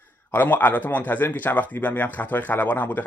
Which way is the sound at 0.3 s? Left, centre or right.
Left.